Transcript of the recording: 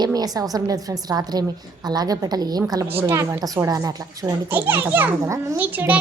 ఏమి వేసే అవసరం లేదు ఫ్రెండ్స్, రాత్రి ఏమి అలాగే పెట్టాలి, ఏం కలపకూడదు అది వంట సోడా అని అట్లా. చూడండి ఇక్కడ ఎంత బాగుంది కదా.